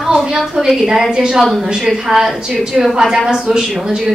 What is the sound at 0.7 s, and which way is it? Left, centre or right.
Speech, centre.